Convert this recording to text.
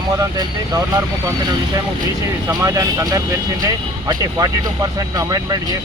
ఆమోదం తెలిపి గవర్నర్కు పంపిన విషయము బీసీ సమాజానికి అందరికీ తెలిసిందే. అట్టి 42% అమెండ్మెంట్.